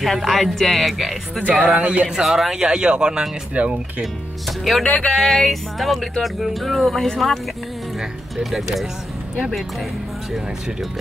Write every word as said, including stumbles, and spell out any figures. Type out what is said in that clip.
Lihat aja ya guys. Setuju Seorang iya, seorang iya iya kok nangis tidak mungkin. Ya udah guys, kita mau beli telur gulung dulu. Masih semangat gak? Nah, dadah guys. Ya bete. See you next video guys.